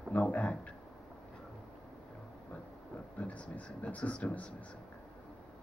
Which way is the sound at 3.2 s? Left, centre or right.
Left.